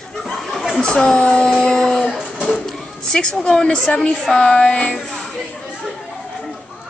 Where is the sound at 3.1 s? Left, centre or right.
Centre.